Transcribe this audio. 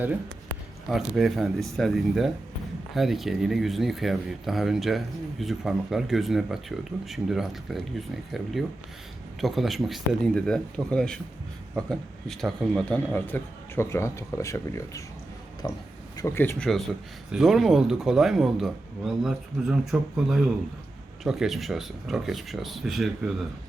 Artık beyefendi istediğinde her iki eliyle yüzünü yıkayabiliyor. Daha önce yüzük parmaklar gözüne batıyordu. Şimdi rahatlıkla eli yüzünü yıkayabiliyor. Tokalaşmak istediğinde de tokalaşıp bakın hiç takılmadan artık çok rahat tokalaşabiliyordur. Tamam. Çok geçmiş olsun. Zor mu oldu? Kolay mı oldu? Vallahi hocam çok kolay oldu. Çok geçmiş olsun. Çok geçmiş olsun. Teşekkür ederim.